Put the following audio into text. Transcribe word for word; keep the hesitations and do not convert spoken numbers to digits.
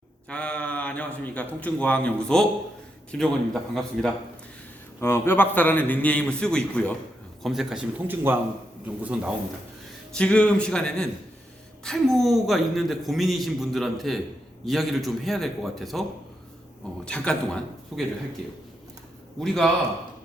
자, 안녕하십니까. 통증과학연구소 김정원입니다. 반갑습니다. 어, 뼈박사라는 닉네임을 쓰고 있고요. 검색하시면 통증과학연구소 나옵니다. 지금 시간에는 탈모가 있는데 고민이신 분들한테 이야기를 좀 해야 될 것 같아서 어, 잠깐 동안 소개를 할게요. 우리가